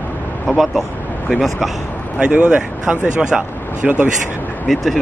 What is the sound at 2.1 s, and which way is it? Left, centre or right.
Speech, right.